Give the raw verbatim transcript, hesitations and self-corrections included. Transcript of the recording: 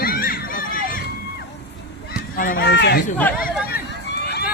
Mana Malaysia?